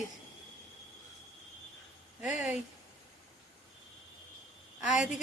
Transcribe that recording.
এই আয় এদিকে।